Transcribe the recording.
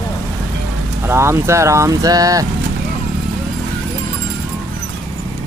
आराम से आराम से।